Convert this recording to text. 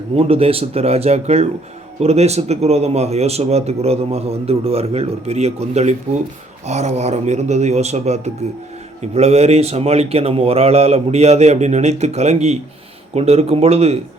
3 தேசத்து ராஜாக்கள் ஒரு தேசத்துக்கு விரோதமாக, யோசபாத்துக்கு விரோதமாக வந்து விடுவார்கள். ஒரு பெரிய கொந்தளிப்பு, ஆரவாரம் இருந்தது யோசபாத்துக்கு. இவ்வளோ பேரையும் சமாளிக்க நம்ம ஒரு ஆளால் முடியாதே அப்படின்னு நினைத்து கலங்கி கொண்டு இருக்கும் பொழுது